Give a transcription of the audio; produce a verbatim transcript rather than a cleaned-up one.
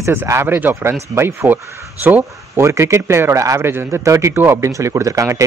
His average of runs by four. So ஒரு cricket பிளேயரோட average வந்து thirty two அப்படின்னு சொல்லி கொடுத்துருக்காங்க.